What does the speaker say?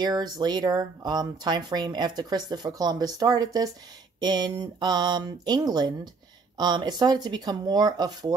Years later, time frame after Christopher Columbus started this in England, it started to become more affordable.